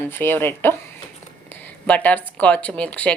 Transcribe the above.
Favourite butter scotch milk shake.